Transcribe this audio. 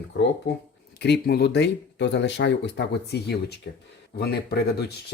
Кропу. Кріп молодий, то залишаю ось так оці гілочки. Вони придадуть ще.